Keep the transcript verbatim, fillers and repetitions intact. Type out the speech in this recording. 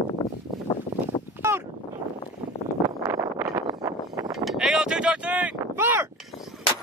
Eagle two three, four.